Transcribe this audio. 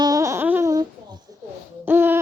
Tuhaflık oldu.